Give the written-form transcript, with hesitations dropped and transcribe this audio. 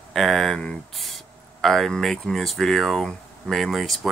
And I'm making this video mainly explaining.